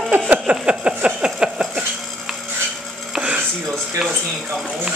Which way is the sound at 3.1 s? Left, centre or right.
Right.